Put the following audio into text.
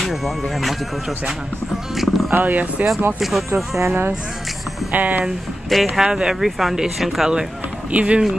Your vlog, they have multicultural Santas. Oh yes, they have multicultural Santas, and they have every foundation color, even